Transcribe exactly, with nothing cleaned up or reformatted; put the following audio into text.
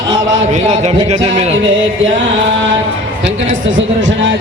మీద జమ్మిగడ్డ మీద. కంకణస్థ సుదర్శన.